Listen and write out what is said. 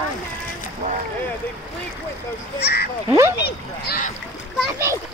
Yeah, they frequent those things called railroad tracks.